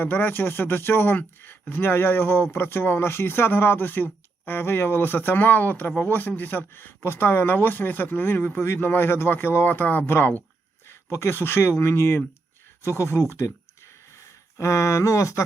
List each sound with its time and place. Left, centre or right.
0.0 s speech: left